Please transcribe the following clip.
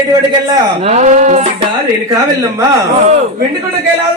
వాడికల్లా బిడ్డ రేణుకా వెళ్ళమ్మా వెండికొండ కైలాసం.